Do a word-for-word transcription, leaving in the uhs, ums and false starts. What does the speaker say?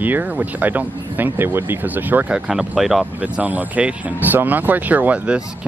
Here, which I don't think they would because the shortcut kind of played off of its own location. So I'm not quite sure what this